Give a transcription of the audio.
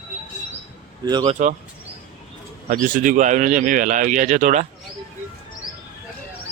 જોઈ શકો છો, હજુ સુધી કોઈ આવ્યું નથી. અમે વહેલા આવી ગયા છે થોડા.